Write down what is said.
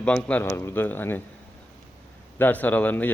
Banklar var burada, hani ders aralarında.